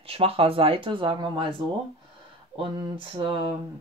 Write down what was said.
schwacher Seite, sagen wir mal so. Und